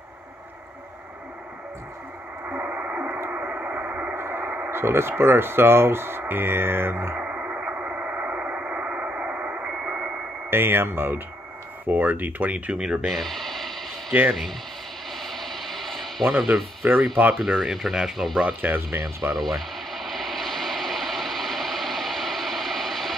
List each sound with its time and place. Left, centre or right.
2.4 s radio: right
4.1 s speech: right
7.2 s radio: right
10.5 s speech: right
12.8 s speech: centre
13.1 s a sound: centre
14.1 s speech: right
15.0 s a sound: centre
16.8 s speech: right
17.6 s speech: centre
18.6 s speech: right
19.3 s radio: centre